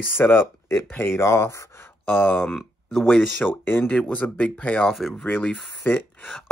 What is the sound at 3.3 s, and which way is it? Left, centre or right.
Speech, left.